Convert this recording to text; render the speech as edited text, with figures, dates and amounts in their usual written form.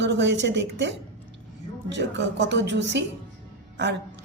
হয়েছে দেখতে, কত জুসি আর।